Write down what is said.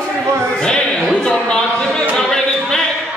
Man, we talking about 10 minutes already this match.